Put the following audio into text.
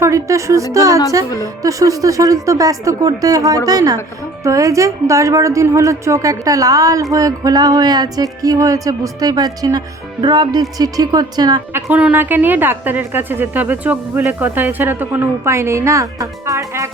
শরীরটা সুস্থ আছে, তো সুস্থ শরীর তো ব্যস্ত করতে হয়, তাই না? তো এই যে 10-12 দিন হলো চোখ একটা লাল হয়ে ঘোলা হয়ে আছে, কি হয়েছে বুঝতেই পারছি না। ড্রপ দিচ্ছি, ঠিক হচ্ছে না। এখন ওনাকে নিয়ে ডাক্তারের কাছে যেতে হবে, চোখ বলে কথা, এছাড়া তো কোনো উপায় নেই না। আর।